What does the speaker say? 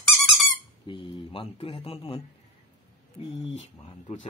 Wih, mantul ya teman-teman. Wih, mantul.